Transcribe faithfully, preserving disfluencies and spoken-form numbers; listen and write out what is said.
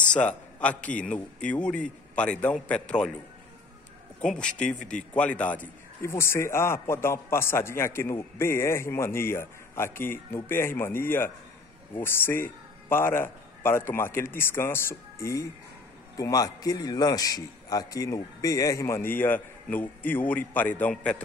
Aqui no Yuri Paredão Petróleo, combustível de qualidade. E você ah, pode dar uma passadinha aqui no B R Mania. Aqui no B R Mania, você para para tomar aquele descanso e tomar aquele lanche aqui no B R Mania, no Yuri Paredão Petróleo.